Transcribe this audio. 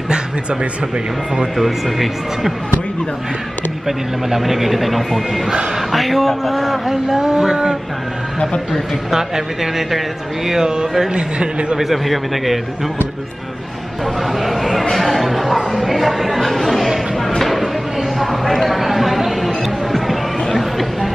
Namin sabay-sabay yung photos sa Facebook. Uy, hindi pa din nila malaman na nag-edit tayo ng photos. Ayaw nga, hala. Perfect tayo. Dapat perfect. Not everything on the internet is real. Pero literally, sabay-sabay kami nag-edit ng photos namin.